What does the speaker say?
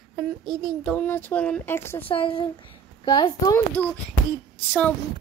I'm eating donuts while I'm exercising. Guys, don't do eat some.